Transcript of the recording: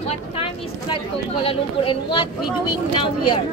What time is flight for Kuala Lumpur and what we doing now here?